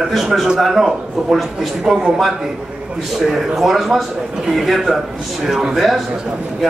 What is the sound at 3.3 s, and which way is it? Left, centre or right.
Speech, centre.